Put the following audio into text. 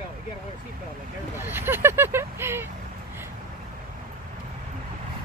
You gotta wear a seatbelt like everybody.